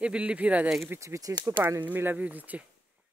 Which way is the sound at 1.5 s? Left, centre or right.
Right.